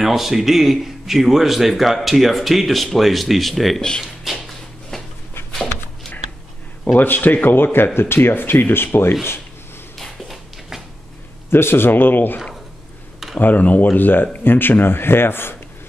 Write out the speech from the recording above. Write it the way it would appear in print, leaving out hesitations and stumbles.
LCD, gee whiz, they've got TFT displays these days. Well, let's take a look at the TFT displays. This is a little, I don't know, what is that, inch and a half.